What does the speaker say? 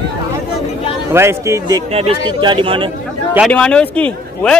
भाई इसकी देखते हैं अभी इसकी क्या डिमांड है, क्या डिमांड है इसकी? वह।